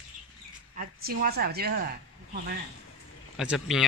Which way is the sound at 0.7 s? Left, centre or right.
Right.